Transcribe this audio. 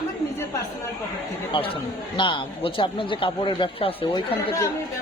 আমার নিজের personal pocket থেকে। পার্সোনাল না, বলছি আপনার যে কাপড়ের ব্যবসা আছে ওইখান থেকে। আমি।